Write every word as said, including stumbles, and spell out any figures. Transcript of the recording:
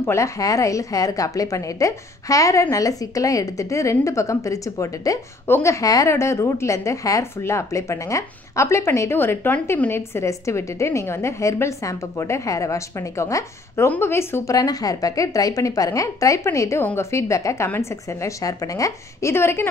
போல் hair oil ஹேருக்கு apply பண்ணிவிட்டு ஹேரை நல்லா சிக்கலாக எடுத்துகிட்டு ரெண்டு பக்கம் பிரித்து போட்டுட்டு உங்கள் ஹேரோட ரூட்லேருந்து ஹேர் ஃபுல்லாக அப்ளை பண்ணுங்கள். அப்ளை பண்ணிவிட்டு ஒரு twenty minutes rest விட்டுட்டு நீங்கள் வந்து ஹெர்பல் ஷாம்பு போட்டு ஹேரை வாஷ் பண்ணிக்கோங்க. ரொம்பவே சூப்பரான hair bag try பண்ணி பாருங்கள். ட்ரை பண்ணிவிட்டு உங்கள் ஃபீட்பேக்கை கமெண்ட் செக்ஷனில் ஷேர் பண்ணுங்கள். இது வரைக்கும்.